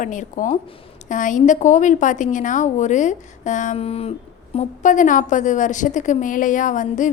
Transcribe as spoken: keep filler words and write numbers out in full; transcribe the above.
பண்ணியிருக்கோம். இந்த கோவில் பார்த்திங்கன்னா ஒரு முப்பது நாற்பது வருஷத்துக்கு மேலேயா வந்து.